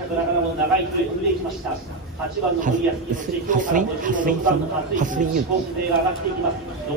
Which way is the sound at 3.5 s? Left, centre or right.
Right.